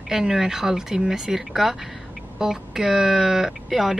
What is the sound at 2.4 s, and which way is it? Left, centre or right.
Speech, centre.